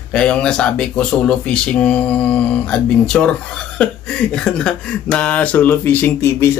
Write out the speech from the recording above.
Kaya yung nasabi ko, solo fishing adventure na solo fishing TV.